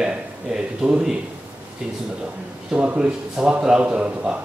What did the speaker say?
どういうふうに展示するんだと、人が来る、触ったらアウトだとか。